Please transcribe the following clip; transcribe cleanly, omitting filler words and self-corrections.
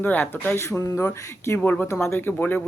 এতটাই সুন্দর, কি বলবো তোমাদেরকে বলে।